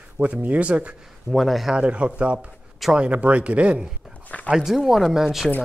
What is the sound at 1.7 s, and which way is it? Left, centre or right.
Speech, right.